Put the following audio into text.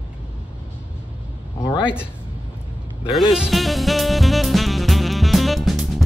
All right, there it is.